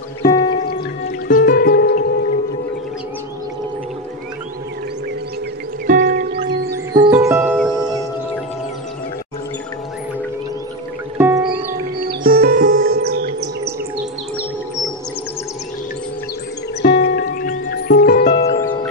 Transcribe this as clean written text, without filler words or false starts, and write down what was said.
(no speech)